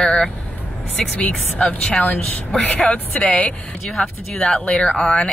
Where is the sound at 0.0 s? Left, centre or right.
Centre.